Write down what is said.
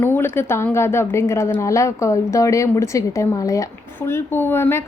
நூலுக்கு தாங்காது அப்படிங்கிறதுனால இதோடய முடிச்சுக்கிட்டேன் மாலையை. ஃபுல் பூவுமே.